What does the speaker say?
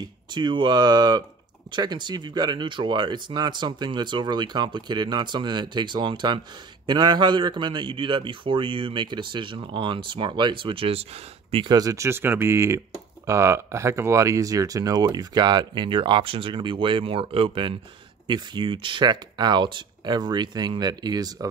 To check and see if you've got a neutral wire. It's not something that's overly complicated, not something that takes a long time. And I highly recommend that you do that before you make a decision on smart light switches, because it's just going to be a heck of a lot easier to know what you've got, and your options are going to be way more open if you check out everything that is